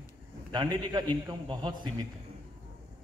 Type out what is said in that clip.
दांडेली का इनकम बहुत सीमित है।